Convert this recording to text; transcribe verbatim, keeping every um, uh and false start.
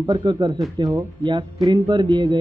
संपर्क कर सकते हो या स्क्रीन पर दिए गए।